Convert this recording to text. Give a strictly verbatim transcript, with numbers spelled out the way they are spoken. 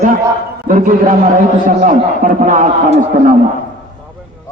దుర్గి గ్రామ రైతు సంఘం తరఫున ఆహ్వానిస్తున్నాము.